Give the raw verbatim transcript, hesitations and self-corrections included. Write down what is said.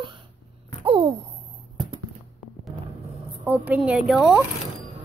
Oh. Open the door.